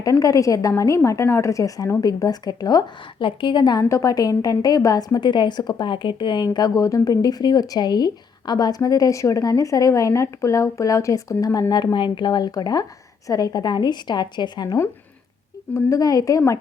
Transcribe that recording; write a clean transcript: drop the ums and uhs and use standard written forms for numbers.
Mutton curry చేద్దామని mutton order చేశాను big బాస్కెట్లో. లక్కీగా దాంతోపాటు ఏంటంటే బాస్మతి రైస్ ఒక ప్యాకెట్, ఇంకా గోధుమ పిండి ఫ్రీ వచ్చాయి. ఆ బాస్మతి రైస్ చూడగానే సరే why not pulao చేసుకుందాం అన్నారు మా ఇంట్లో వాళ్ళు కూడా. సరే కదా అని స్టార్ట్ చేశాను. ముందుగా అయితే.